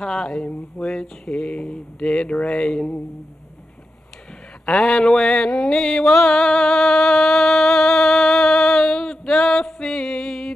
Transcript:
Time which he did reign. And when he was defeated.